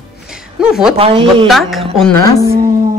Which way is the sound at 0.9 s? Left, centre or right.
Centre.